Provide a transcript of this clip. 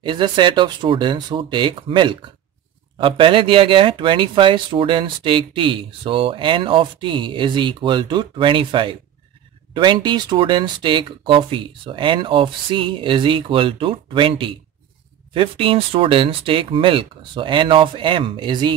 Is the set of students who take milk. अब पहले दिया गया है 25 students take tea, so N of tea is equal to 25. 20 students take coffee, so N of C is equal to 20. 15 students take milk, so N of M is